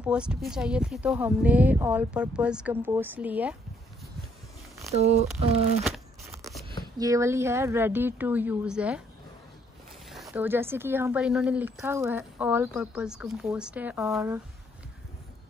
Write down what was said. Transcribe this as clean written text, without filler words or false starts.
Compost भी चाहिए थी तो हमने all purpose compost ली है। तो ये वाली है, ready to use है। तो जैसे कि यहाँ पर इन्होंने लिखा हुआ है all purpose compost है और।